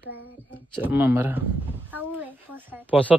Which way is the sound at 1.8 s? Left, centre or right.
Centre.